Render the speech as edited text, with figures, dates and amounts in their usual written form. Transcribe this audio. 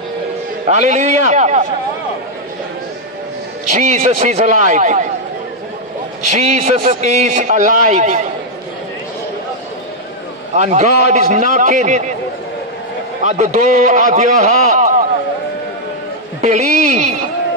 Hallelujah. Jesus is alive. Jesus is alive. And God is knocking at the door of your heart. Believe.